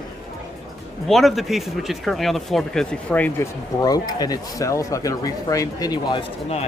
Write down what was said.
One of the pieces, which is currently on the floor because the frame just broke and it sells, so I'm going to reframe Pennywise tonight.